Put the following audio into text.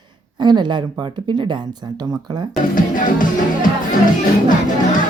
അങ്ങനെ എല്ലാവരും പാട്ട്, പിന്നെ ഡാൻസാണ് കേട്ടോ മക്കളെ.